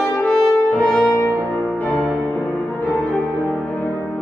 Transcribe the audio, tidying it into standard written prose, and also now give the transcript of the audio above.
(no speech)